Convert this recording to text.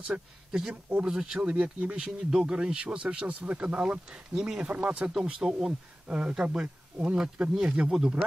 Каким образом человек, не имеющий ни договора, ничего совершенно с водоканалом, не имея информации о том, что он как бы у него теперь негде воду брать.